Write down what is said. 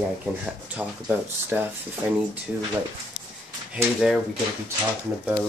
I can talk about stuff if I need to, like, hey there, we gotta be talking about